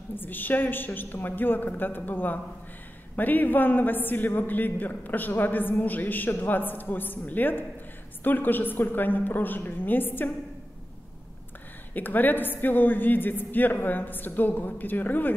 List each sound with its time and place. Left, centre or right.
0.1 s a man's voice: left
11.9 s a man's voice: left